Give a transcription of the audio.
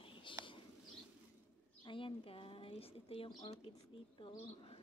Ayan guys, ito yung orchids dito.